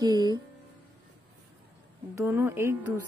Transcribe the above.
K दोनों एक दूसरे।